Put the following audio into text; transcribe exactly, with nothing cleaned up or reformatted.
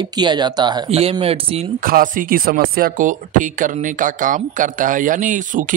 किया जाता है। ये मेडिसिन खांसी की समस्या को ठीक करने का काम करता है, यानी सूखी।